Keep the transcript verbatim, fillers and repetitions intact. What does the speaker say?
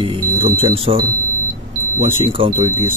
Room sensor. Once you encounter this.